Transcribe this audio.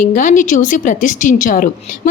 లింగాన్ని చూసి ప్రతిష్ఠించారు.